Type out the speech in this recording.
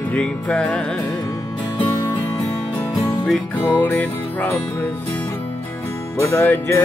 Changing path. We call it progress, but I just.